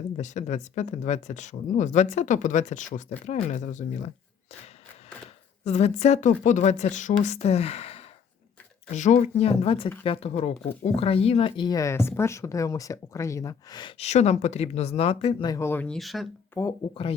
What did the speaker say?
25, 26. Ну, з 20 по 26, правильно я зрозуміла? З 20 по 26 жовтня 25 року. Україна і ЄС. Першу дивимося Україна. Що нам потрібно знати найголовніше по Україні?